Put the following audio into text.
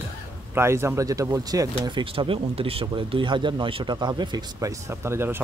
Price আমরা যেটা বলছি একদমই ফিক্সড হবে 2900 করে, 2900 টাকা হবে ফিক্সড প্রাইস। আপনারা যারা